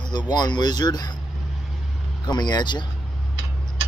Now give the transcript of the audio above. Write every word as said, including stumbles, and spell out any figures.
The One Wizard coming at you.